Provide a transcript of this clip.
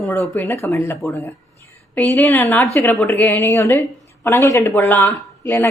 உங்களோட ஒப்பீனியனை கமெண்டில் போடுங்க. இப்போ இதுலேயே நான் நாட்டு சக்கரை போட்டிருக்கேன். நீங்கள் வந்து பனங்கற்கண்டு போடலாம், இல்லைன்னா.